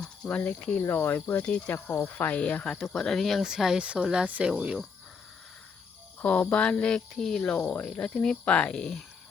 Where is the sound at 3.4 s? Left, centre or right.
Centre.